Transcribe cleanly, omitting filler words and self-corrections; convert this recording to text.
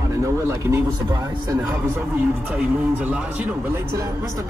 Out of nowhere like an evil surprise, and it hovers over you to tell you millions of lies. You don't relate to that? Rest of